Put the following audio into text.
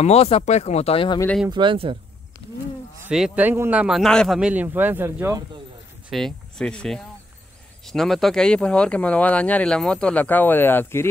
Famosa, pues, como toda mi familia es influencer. Sí, tengo una manada de familia influencer yo. Sí, sí, sí. No me toque ahí, por favor, que me lo va a dañar y la moto la acabo de adquirir.